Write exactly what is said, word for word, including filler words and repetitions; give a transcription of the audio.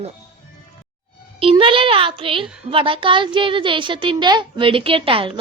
ഇന്നലെ രാത്രിയിൽ വടക്കാഞ്ചേരി ദേശത്തിന്റെ വെടിക്കെട്ടായിരുന്നു.